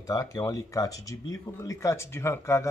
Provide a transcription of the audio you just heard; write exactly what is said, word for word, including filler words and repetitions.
Tá? Que é um alicate de bico, um alicate de arrancar.